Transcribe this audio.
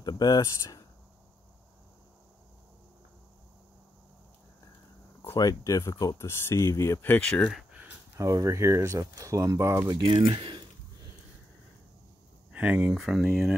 The best. Quite difficult to see via picture. However, here is a plumb bob again hanging from the unit.